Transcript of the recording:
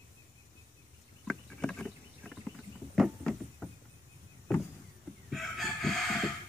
(no speech)